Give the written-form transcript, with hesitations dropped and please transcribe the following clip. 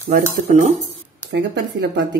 வறுத்துக்கணும். சிகப்பரிசியில் பார்த்தீங்கன்னா.